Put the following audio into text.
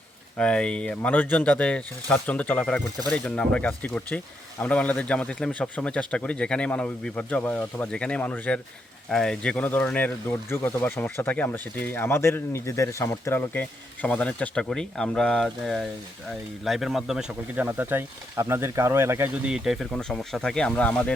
এই মানুষজন যাতে স্বাচ্ছন্দ্যে চলাফেরা করতে পারে, এই জন্য আমরা কাজটি করছি। আমরা বাংলাদেশ জামায়াতে ইসলামী সবসময় চেষ্টা করি যেখানেই মানবিক বিপর্যয় অথবা যেখানেই মানুষের যে কোনো ধরনের দুর্যোগ অথবা সমস্যা থাকে, আমরা সেটি আমাদের নিজেদের সামর্থ্যের আলোকে সমাধানের চেষ্টা করি। আমরা এই লাইভের মাধ্যমে সকলকে জানাতে চাই, আপনাদের কারো এলাকায় যদি এই টাইপের কোনো সমস্যা থাকে, আমরা আমাদের।